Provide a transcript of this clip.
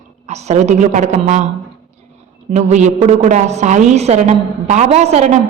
అస్సలు దిగులు పడకమ్మా. నువ్వు ఎప్పుడూ కూడా సాయి శరణం, బాబా శరణం.